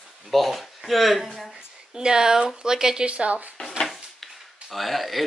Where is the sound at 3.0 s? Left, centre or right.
Right.